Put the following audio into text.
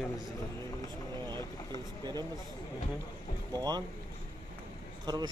Береміз дейді. 155 million aytıp kelisip beremiz. Buǵan 43.